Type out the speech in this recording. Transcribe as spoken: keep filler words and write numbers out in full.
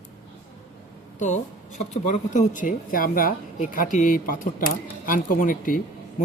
তো সবচেয়ে বড় কথা হচ্ছে যে আমরা এই খাঁটি এই পাথরটা আনকমন একটি।